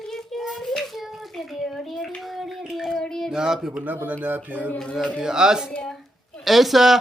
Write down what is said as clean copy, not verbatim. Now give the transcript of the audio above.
Ne yapıyor bunlar? Buna ne yapıyor? Buna ne yapıyor? As. Esa.